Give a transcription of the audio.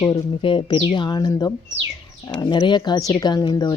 ஒரு மிக பெரிய ஆனந்தம். நிறைய காய்ச்சிருக்காங்க இந்த.